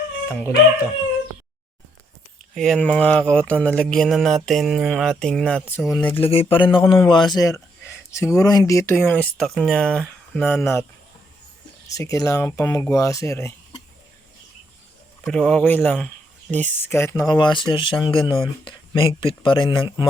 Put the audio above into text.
Tanggo lang to. Ayan mga ka-auto, nalagyan na natin yung ating nut. So naglagay pa rin ako ng washer. Siguro hindi ito yung stock niya na nut. Kasi kailangan pa mag-washer eh. Pero okay lang. At least kahit naka-washer siyang ganon, mahigpit pa rin.